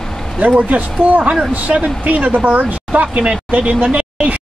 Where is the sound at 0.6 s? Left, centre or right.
Right.